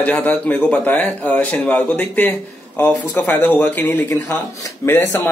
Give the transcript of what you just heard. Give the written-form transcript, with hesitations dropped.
जहां तक मेरे को पता है शनिवार को, देखते हैं और उसका फायदा होगा कि नहीं। लेकिन हाँ, मेरा ऐसा।